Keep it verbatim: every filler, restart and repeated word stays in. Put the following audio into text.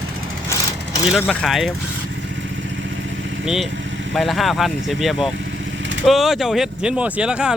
มีรถมาขายครับ นี่ใบละห้าพันเสียเบียร์บอก เออ เจ้าเฮ็ดเห็นบ่เสียราคา